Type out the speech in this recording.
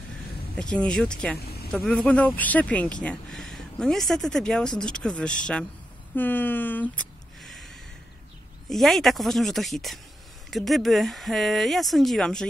Takie niziutkie. To by wyglądało przepięknie. No niestety te białe są troszeczkę wyższe. Ja i tak uważam, że to hit. Gdyby ja sądziłam, że